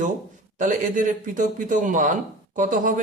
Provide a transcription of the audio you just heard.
তাহলে এদের পৃথক পৃথক মান কত হবে?